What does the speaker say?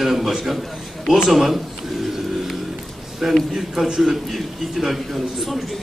Başkan. O zaman ben birkaç şöyle bir iki dakikanızı.